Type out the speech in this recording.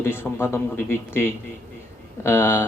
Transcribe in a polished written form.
Guri sompadon guribatte